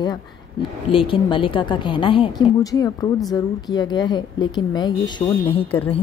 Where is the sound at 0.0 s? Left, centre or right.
Centre.